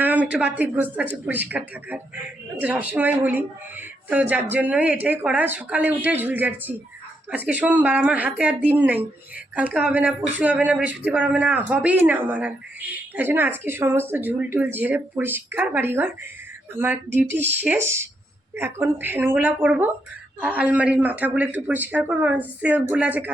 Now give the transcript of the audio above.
আমি একটু বাতিকগ্রস্ত আছে পরিষ্কার থাকার, তো সবসময় বলি, তো যার জন্যই এটাই করা। সকালে উঠে ঝুল ঝাড়ছি। আজকে সোমবার, আমার হাতে আর দিন নাই, কালকে হবে না, পরশু হবে না, বৃহস্পতিবার হবে না, হবেই না আমার আর। তাই জন্য আজকে সমস্ত ঝুল টুল ঝেড়ে পরিষ্কার বাড়িঘর, আমার ডিউটি শেষ। এখন ফ্যানগুলো করবো আর আলমারির মাথাগুলো একটু পরিষ্কার করবো, আমার সেলফগুলো আছে।